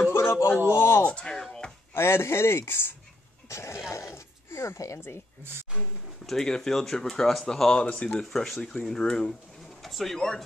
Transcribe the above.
Put up a wall. It's terrible. I had headaches. You're a pansy. We're taking a field trip across the hall to see the freshly cleaned room. So you are.